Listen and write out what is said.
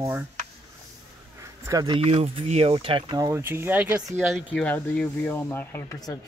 It's got the UVO technology. I guess I think you have the UVO. I'm not 100%